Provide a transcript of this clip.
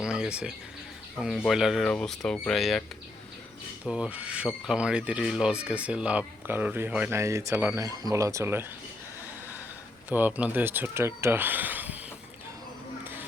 কমে গেছে এবং ব্রয়লারের অবস্থাও প্রায় এক। তো সব খামারিদেরই লস গেছে, লাভ কারোরই হয় না এই চালানে বলা চলে। তো আপনাদের ছোট্ট একটা।